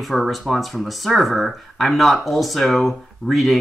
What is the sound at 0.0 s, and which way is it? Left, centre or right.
Speech, centre.